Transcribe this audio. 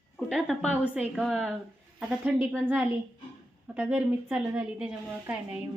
कुठं आता पाऊस आहे का? आता थंडी पण झाली, आता गरमीच चालू झाली, त्याच्यामुळं काय नाही एवढं.